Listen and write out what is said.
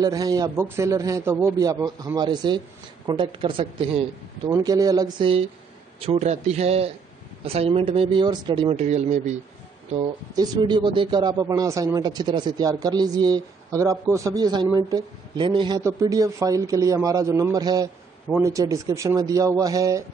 हैं या book seller हैं तो वो भी आप हमारे से कांटेक्ट कर सकते हैं। तो उनके लिए अलग से छूट रहती है असाइनमेंट में भी और स्टडी मटेरियल में भी। तो इस वीडियो को देखकर आप अपना असाइनमेंट अच्छी तरह से तैयार कर लीजिए। अगर आपको सभी असाइनमेंट लेने हैं तो PDF file के लिए हमारा जो नंबर है वो नीचे डिस्क्रिप्शन में दिया हुआ है।